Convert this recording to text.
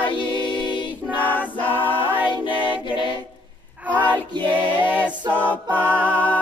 Jih nazaj ne gre, ali kje so pa?